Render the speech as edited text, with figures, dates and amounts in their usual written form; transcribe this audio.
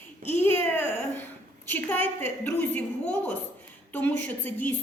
І читайте, друзі, вголос, тому що це дійсно.